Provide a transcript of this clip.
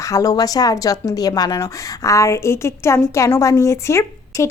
ভালোবাসা আর যত্ন দিয়ে বানানো। আর এই কেকটা আমি কেন বানিয়েছি?